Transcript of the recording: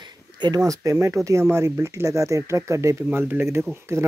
Advance payment होती है हमारी, बिल्टी लगाते हैं, ट्रक अड्डे पे माल भी लगे। देखो कितना।